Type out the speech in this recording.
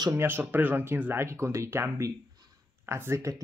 Mi ha sorpreso anche Inzaghi con dei cambi azzeccatissimi.